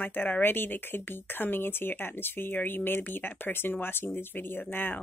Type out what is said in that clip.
Like that already that could be coming into your atmosphere, or you may be that person watching this video now.